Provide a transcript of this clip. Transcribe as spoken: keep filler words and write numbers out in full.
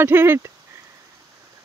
It.